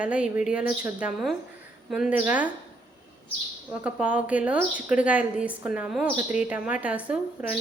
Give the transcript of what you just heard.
ఈ వీడియోలో చూద్దాము. ముందుగా ఒక పావు కిలో చిక్కుడుకాయలు తీసుకున్నాము. ఒక 3 టమాటాసు, 2.